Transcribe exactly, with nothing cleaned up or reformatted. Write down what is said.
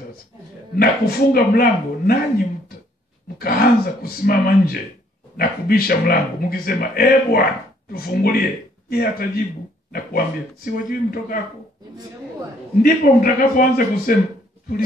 Sasa na kufunga mlango, nanyi mta- mkaanza kusimama nje na kubisha mlango mkisema, "E Bwana, tufungulie." Yeye atajibu na kuambia, siwajui mtokako. Ndipo mtakapoanza kusema.